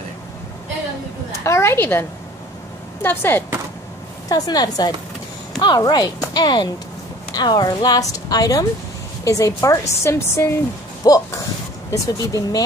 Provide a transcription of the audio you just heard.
Alrighty then. Enough said. Tossing that aside. Alright, and our last item is a Bart Simpson book. This would be the